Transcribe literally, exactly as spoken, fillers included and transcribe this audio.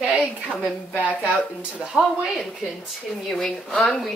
Okay, coming back out into the hallway and continuing on, we